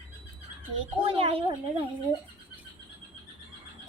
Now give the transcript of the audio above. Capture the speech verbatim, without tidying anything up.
Cake പോലെയായി വന്നതായിരുന്നു.